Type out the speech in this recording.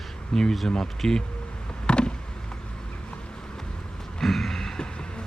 Nie widzę matki.